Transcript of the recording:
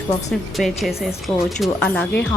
బాక్స్ని ప్రిపేర్ చేసేసుకోవచ్చు. అలాగే.